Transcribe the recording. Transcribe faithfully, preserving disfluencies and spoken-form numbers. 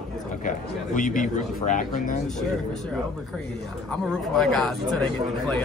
Okay. Will you be rooting for Akron then? For sure, for sure. Over Creighton, yeah. I'm gonna root for my guys until they get to the playoffs.